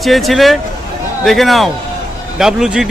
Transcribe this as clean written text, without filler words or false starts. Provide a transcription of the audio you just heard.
চেয়েছিলে, দেখে নাও WGD।